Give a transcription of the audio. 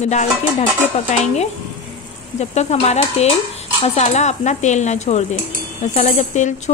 डाल के ढक के पकाएंगे जब तक हमारा तेल मसाला अपना तेल ना छोड़ दे। मसाला जब तेल छोड़।